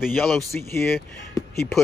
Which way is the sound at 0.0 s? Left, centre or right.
Centre.